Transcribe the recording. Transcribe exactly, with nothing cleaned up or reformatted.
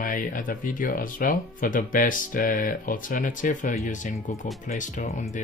My other video as well for the best uh, alternative uh, using Google Play Store on the.